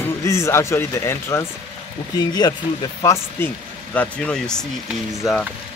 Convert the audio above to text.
This is actually the entrance. Ukiingia through, the first thing that you see is